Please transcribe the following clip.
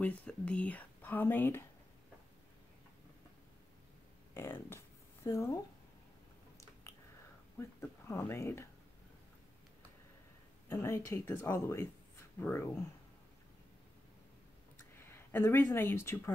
With the pomade and fill with the pomade, and I take this all the way through. And the reason I use two